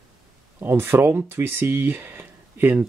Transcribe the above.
On front we see in